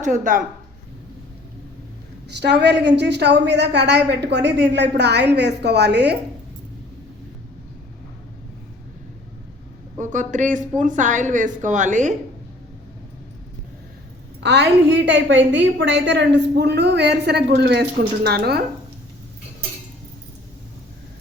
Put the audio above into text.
చూద్దాం. స్టవ్ వెలిగించి స్టవ్ మీద కడాయి పెట్టుకొని దీంట్లో ఇప్పుడు ఆయిల్ వేసుకోవాలి. ఒక 3 స్పూన్స్ ఆయిల్ వేసుకోవాలి. ఆయిల్ హీట్ అయిపోయింది. ఇప్పుడైతే 2 స్పూన్లు వేరుశెనగ గుళ్ళు వేసుకుంటున్నాను.